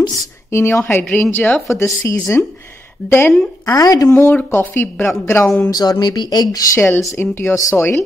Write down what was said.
In your hydrangea for the season, then add more coffee grounds or maybe eggshells into your soil.